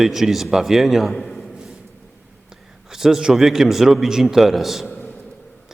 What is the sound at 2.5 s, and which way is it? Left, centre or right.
A man's voice, centre.